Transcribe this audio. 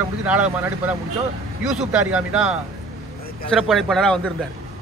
முடிஞ்சு நாடக மாநாடு இப்போ தான் முடித்தோம். யூசுப் தாரிகாமி தான் சிறப்பு அழைப்பாளராக வந்திருந்தார்.